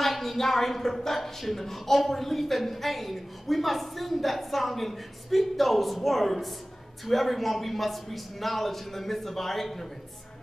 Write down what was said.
Lightning our imperfection, over relief and pain. We must sing that song and speak those words. To everyone we must reach knowledge in the midst of our ignorance.